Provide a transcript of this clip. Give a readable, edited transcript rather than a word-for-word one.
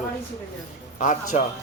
আচ্ছা।